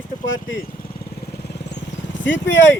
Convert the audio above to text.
Party CPI.